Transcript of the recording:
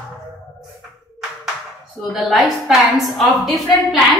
So the lifespans of different plants.